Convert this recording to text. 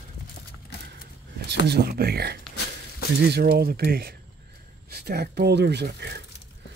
This one's a little bigger, because these are all the big stacked boulders up here.